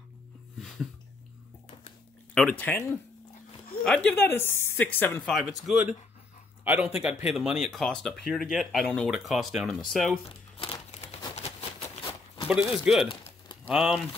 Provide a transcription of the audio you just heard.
Out of 10? I'd give that a 6.75. It's good. I don't think I'd pay the money it cost up here to get. I don't know what it costs down in the south. But it is good.